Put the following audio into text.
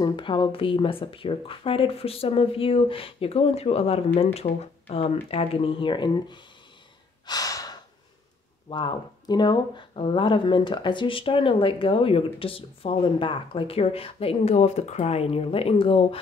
And probably mess up your credit for some of you. You're going through a lot of mental agony here, and wow, you know, a lot of mental, as you're starting to let go, you're just falling back. Like you're letting go of the crying, you're letting go